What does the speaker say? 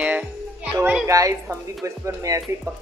तो गाइस हम भी बचपन में ऐसे ही।